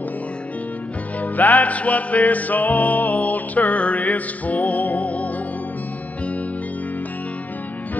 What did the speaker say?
That's what this altar is for.